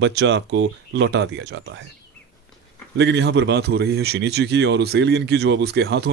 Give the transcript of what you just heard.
बच्चा आपको लौटा दिया जाता है। लेकिन यहाँ पर बात हो रही है शिनिची की और उस एलियन की जो अब उसके हाथों।